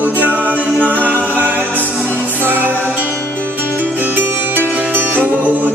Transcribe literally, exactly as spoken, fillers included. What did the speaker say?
Darling, my heart's on fire. Oh.